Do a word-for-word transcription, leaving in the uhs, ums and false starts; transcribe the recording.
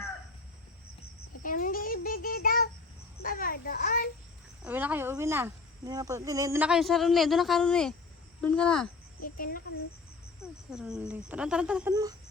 Hindi bidi daw. Baba doon. Uwi na kayo, uwi na. Hindi na po. Doon na kayo sa Ronle. Doon na ka, Ronle. Doon ka na. Dito na kami. Sa Ronle. Tara, tara, tara, tara mo.